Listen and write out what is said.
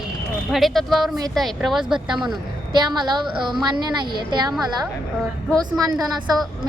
भाडेतत्वावर मिळत आहे प्रवास भत्ता म्हणून, ते आम्हाला मान्य नाही आहे. ते आम्हाला ठोस मानधन असं.